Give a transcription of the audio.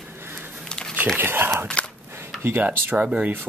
Check it out. He got strawberry.